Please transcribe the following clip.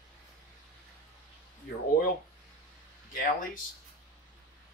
Your oil galleys.